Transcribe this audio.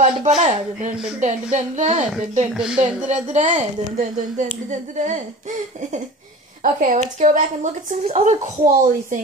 Okay, let's go back and look at some of his other quality things.